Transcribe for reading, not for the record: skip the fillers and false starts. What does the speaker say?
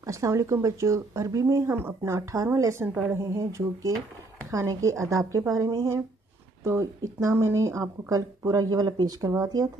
अस्सलाम वालेकुम बच्चों, अरबी में हम अपना 18वां लेसन पढ़ रहे हैं जो कि खाने के आदाब के बारे में है। तो इतना मैंने आपको कल पूरा ये वाला पेज करवा दिया था।